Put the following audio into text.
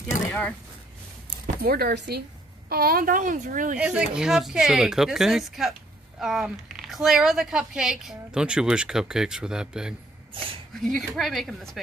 Yeah, they are. More Darcy. Oh, that one's really cute. It's a cupcake. Is it a cupcake? This is Clara the cupcake. Don't you wish cupcakes were that big? You could probably make them this big.